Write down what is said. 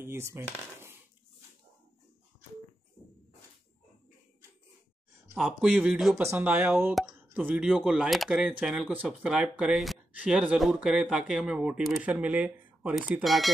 इसमें। आपको ये वीडियो पसंद आया हो तो वीडियो को लाइक करें, चैनल को सब्सक्राइब करें, शेयर ज़रूर करें ताकि हमें मोटिवेशन मिले और इसी तरह के।